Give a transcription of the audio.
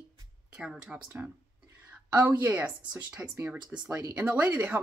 Countertop stone. Oh, yes. So she takes me over to this lady. And the lady that helped